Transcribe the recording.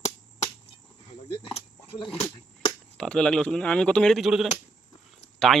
পাথরে লাগলে অসুবিধা নেই। আমি কত মেরে দিই জোরে জোরে। টাইম।